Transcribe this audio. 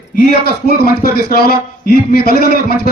ఈ యొక్క స్కూల్కి మంచి పేరు తీసుకురావాలా, ఈ మీ తల్లిదండ్రులకు మంచి పేరు.